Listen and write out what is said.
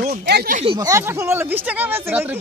একটা ফুল বলে 20 টাকা বেচে।